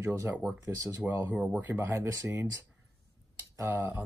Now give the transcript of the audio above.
That work this as well, who are working behind the scenes on.